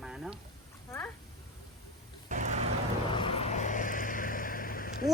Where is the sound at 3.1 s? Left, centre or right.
Centre.